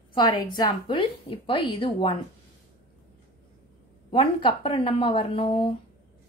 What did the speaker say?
For example இப்போ இது 1, 1க்கு அப்புறம் என்னம்மா வரணும்?